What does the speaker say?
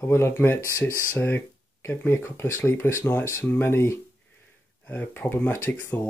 I will admit it's given me a couple of sleepless nights and many problematic thoughts.